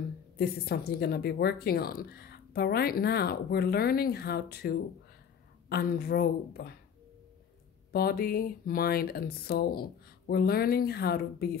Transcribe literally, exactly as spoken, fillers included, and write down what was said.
This is something you're gonna be working on. But right now, we're learning how to unrobe body, mind, and soul. We're learning how to be